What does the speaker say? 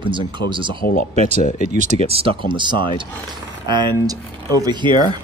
Opens and closes a whole lot better. It used to get stuck on the side. And over here,